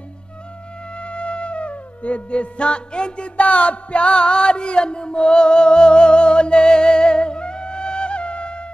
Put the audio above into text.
ते देसां इंज दा प्यार अनमोल।